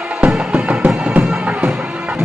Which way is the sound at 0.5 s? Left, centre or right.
Right.